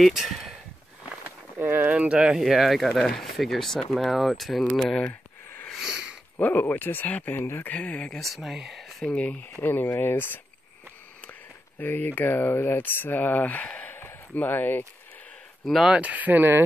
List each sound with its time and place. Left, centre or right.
0.0 s speech: centre
1.6 s a sound: right
1.9 s speech: centre
2.1 s speech: centre
5.8 s a sound: centre
6.4 s speech: left
7.7 s speech: centre
8.2 s speech: centre
9.0 s speech: centre
9.7 s speech: left
11.8 s speech: left
15.6 s speech: centre
15.9 s speech: right